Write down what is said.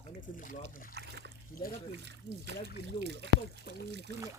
ไม่ได้ขึ้นอีกรอบหนึง ทีแรกก็กินทีแรกกินอยู่แล้วก็ตกตูมขึ้น